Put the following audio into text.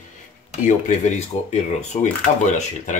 Io preferisco il rosso, quindi a voi la scelta, ragazzi.